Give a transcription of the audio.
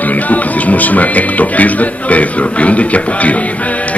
Κοινωνικού πληθυσμού σήμερα εκτοπίζονται, περιθωριοποιούνται και αποκλείονται.